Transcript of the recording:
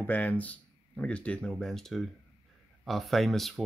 Bands, I guess death metal bands too, are famous for